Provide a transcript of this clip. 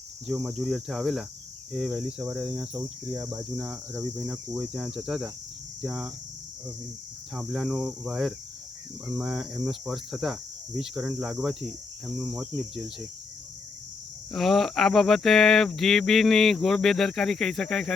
જેઓ મજૂરી અર્થે આવેલા એ વહેલી સવારે અહીંયા શૌચક્રિયા બાજુના રવિભાઈના કૂવે ત્યાં જતા હતા, ત્યાં થાંભલાનો વાયર એમાં એમનો સ્પર્શ થતાં વીજ કરંટ લાગવાથી એમનું મોત નીપજેલ છે. આ બાબતે જીઈબીની ઘોર બેદરકારી કહી શકાય ખરી?